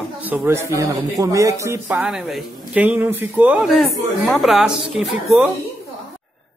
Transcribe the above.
Sobrou esfirra, vamos comer aqui, pá, né, velho? Quem não ficou, né? Um abraço. Quem ficou...